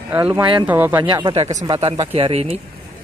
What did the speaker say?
Lumayan bawa banyak pada kesempatan pagi hari ini.